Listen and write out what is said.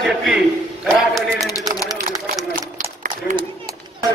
చెప్పి కరాఖండి నేను మీతో మనవి చేస్తా ఉన్నాను.